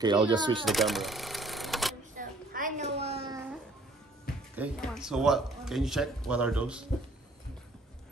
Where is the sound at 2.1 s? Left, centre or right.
Right.